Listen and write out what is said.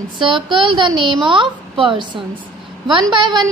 Circle the name of persons. One by one.